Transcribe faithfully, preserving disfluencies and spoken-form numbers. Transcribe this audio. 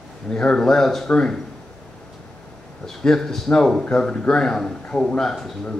And he heard a loud scream. A skift of snow covered the ground, and the cold night was moving.